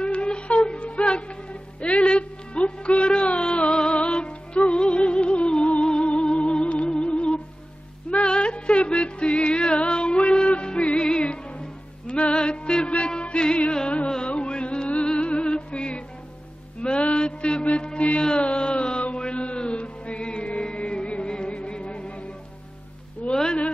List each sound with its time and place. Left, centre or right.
0.0 s music: centre
17.6 s chant: left
19.8 s music: left
23.3 s a sound: centre